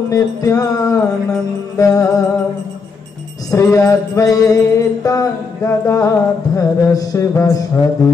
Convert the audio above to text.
Nityananda Shri Advaita Gadadhar Shrivasadi.